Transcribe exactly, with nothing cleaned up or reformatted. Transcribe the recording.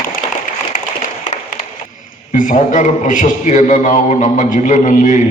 ಈ ಸಹಕಾರ ಪ್ರಶಸ್ತಿಯನ್ನು ನಾವು ನಮ್ಮ ಜಿಲ್ಲೆನಲ್ಲಿ.